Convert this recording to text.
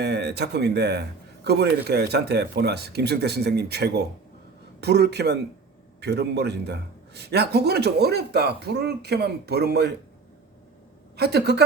작품인데 그분이 이렇게 저한테 보내왔어. 김승태 선생님 최고. 불을 켜면 별은 멀어진다. 야, 그거는 좀 어렵다. 불을 켜면 별은 멀. 하여튼.